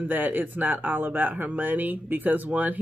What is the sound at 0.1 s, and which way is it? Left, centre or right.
Speech, right.